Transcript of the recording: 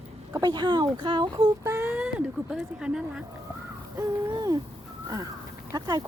ก็ไปเห่าเขาคูเปอร์ดูคูเปอร์สิคะน่ารัก เออ อ่ะทักทาย